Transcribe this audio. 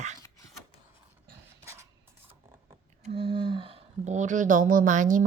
물을 너무 많이.